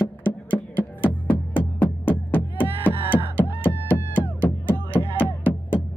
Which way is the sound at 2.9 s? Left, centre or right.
Right.